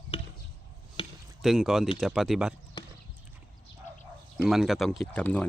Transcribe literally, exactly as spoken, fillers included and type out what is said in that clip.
ถึงก่อนที่จะปฏิบัติ มันก็ต้องคิดคำนวณ